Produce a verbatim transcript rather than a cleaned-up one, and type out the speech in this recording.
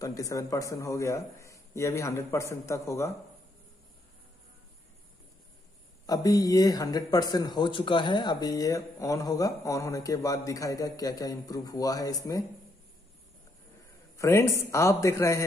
सत्ताईस परसेंट हो गया, ये अभी हंड्रेड परसेंट तक होगा। अभी ये हंड्रेड परसेंट हो चुका है। अभी ये ऑन होगा। ऑन होने के बाद दिखाएगा क्या क्या इम्प्रूव हुआ है इसमें। फ्रेंड्स, आप देख रहे हैं।